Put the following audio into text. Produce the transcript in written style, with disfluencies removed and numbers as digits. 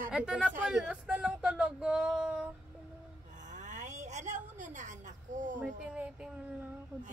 Ito na po, last na lang talaga. Ay, alauna na anak ko. May tinitingnan lang ako.